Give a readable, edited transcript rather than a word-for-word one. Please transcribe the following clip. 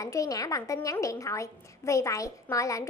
Truy nã bằng tin nhắn điện thoại. Vì vậy, mọi lệnh.